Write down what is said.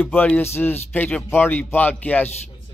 Everybody, this is Patriot Party Podcast.